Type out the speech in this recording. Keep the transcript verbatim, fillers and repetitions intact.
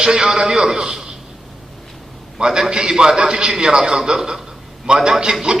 Şey öğreniyoruz. Madem ki ibadet için yaratıldık, madem ki bu